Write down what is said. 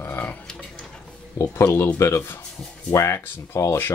We'll put a little bit of wax and polish